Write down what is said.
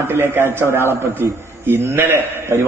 നാട്ടിലേക്ക് അയച്ച ഒരാളെ പറ്റി ഇന്നലെ.